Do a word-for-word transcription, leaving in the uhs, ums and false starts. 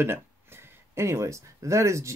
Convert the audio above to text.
But no. Anyways, that is.